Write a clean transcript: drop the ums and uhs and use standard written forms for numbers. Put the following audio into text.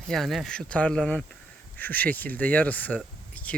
Yani şu tarlanın şu şekilde yarısı 2.